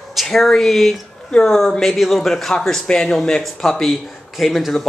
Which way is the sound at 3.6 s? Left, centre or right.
Centre.